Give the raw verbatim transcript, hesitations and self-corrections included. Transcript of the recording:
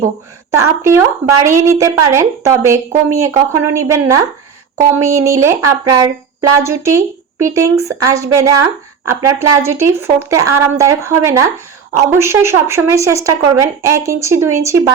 তো আপনিও বাড়িয়ে নিতে পারেন, তবে কমিয়ে কখনো নেবেন না। কমিয়ে নিলে আপনার প্লাজোটি ফিটিংস আসবে না, আপনার প্লাজোটি পরতে আরামদায়ক হবে না। অবশ্যই সবসময় চেষ্টা করবেন এক ইঞ্চি দুই ইঞ্চি।